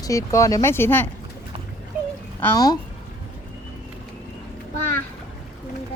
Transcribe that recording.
ฉีดก่อน เดี๋ยวแม่ฉีดให้ เอา ว่า